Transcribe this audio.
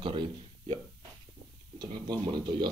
Ja tämä on vammainen toi.